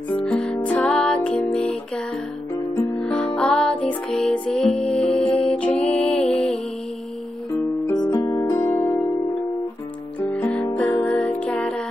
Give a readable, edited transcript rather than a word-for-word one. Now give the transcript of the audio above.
Talk and make up all these crazy dreams. But look at